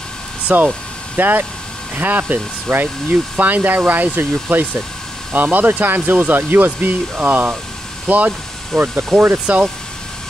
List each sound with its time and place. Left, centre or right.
0.5 s speech: right
5.3 s speech: right
9.5 s speech: right